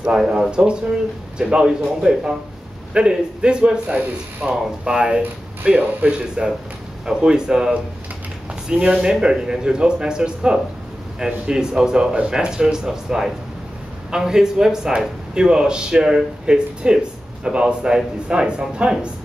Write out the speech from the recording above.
Slide Art Toaster 简报艺术烘焙坊。That is, this website is found by Bill, who is a senior member in NTU Toastmasters Club, and he is also a master of slide. On his website, he will share his tips about slide design sometimes.